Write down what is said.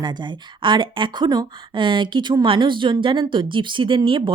যায়। আর এখনও কিছু মানুষজন জানেন তো জিপসিদের নিয়ে।